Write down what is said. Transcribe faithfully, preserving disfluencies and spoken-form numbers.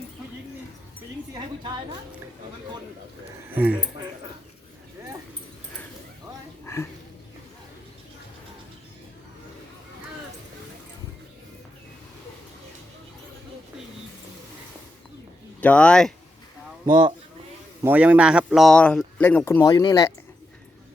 ผู้หญิงนี่ผู้หญิงสีให้ผู้ชายนะมันคน อืม จอย หมอ หมอยังไม่มาครับ รอเล่นกับคุณหมออยู่นี่แหละ